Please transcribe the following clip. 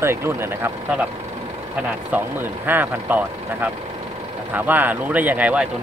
อีกรุ่นหนึงนะครับสำหรับ ขนาด 25,000 ปอนด์นะครับ ถามว่ารู้ได้ยังไงว่าไอ้ตัว